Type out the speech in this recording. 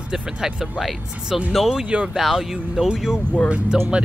Different types of rights. So know your value, know your worth. Don't let